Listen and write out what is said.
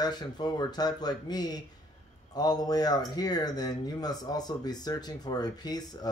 Fashion forward type like me all the way out here, then you must also be searching for a piece